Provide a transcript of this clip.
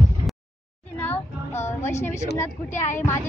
नाव वैष्णवी शिवनाथ कुठे आहे. माझे.